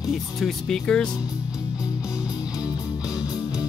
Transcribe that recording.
These two speakers.